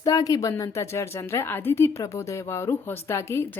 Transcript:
ಹೊಸದಾಗಿ ಬಂದಂತ ಜಡ್ಜ್ ಅಂದ್ರೆ ಅದಿತಿ ಪ್ರಭುದೇವ ಅವರು ಹೊಸದಾಗಿ.